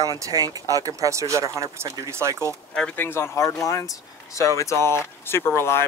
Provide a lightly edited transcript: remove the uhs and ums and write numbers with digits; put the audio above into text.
Tank compressors at 100% duty cycle. Everything's on hard lines, so it's all super reliable.